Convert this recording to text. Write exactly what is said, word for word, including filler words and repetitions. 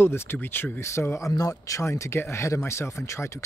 This to be true, so I'm not trying to get ahead of myself and try to